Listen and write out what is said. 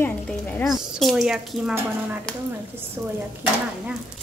अनि त्यही भएर सोया किमा बनाउन आँटेको मैले चाहिँ, सोया किमा होइन।